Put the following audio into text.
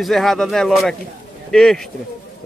Bezerrada Nelore aqui, extra.